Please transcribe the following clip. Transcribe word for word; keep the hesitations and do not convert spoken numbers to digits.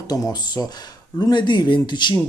Mosso. Lunedì venticinque.